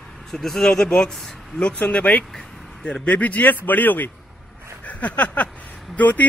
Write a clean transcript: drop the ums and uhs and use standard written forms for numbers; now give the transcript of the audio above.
So this is how the box looks on the bike. Baby GS बड़ी हो गई। 2-3।